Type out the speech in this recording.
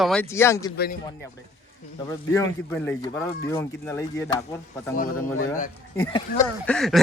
અમારે ચિયા અંકિતભાઈની મોનની આપણે તો આપણે બે અંકિતભાઈ લઈ જઈએ, બરાબર? બે અંકિતને લઈ જઈએ ડાકોર પતંગો પતંગો લેવા.